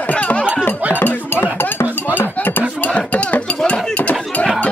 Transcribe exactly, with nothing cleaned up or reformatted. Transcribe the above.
Ó yá, tẹ̀sùmọ́lẹ̀, tẹ̀sùmọ́lẹ̀, tẹ̀sùmọ́lẹ̀, tẹ̀sùmọ́lẹ̀.